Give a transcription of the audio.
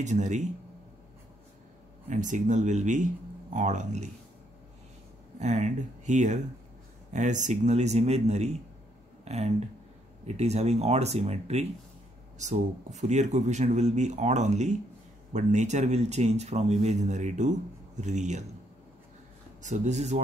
Imaginary and signal will be odd only. And here, as signal is imaginary and it is having odd symmetry, so Fourier coefficient will be odd only, but nature will change from imaginary to real. So this is what.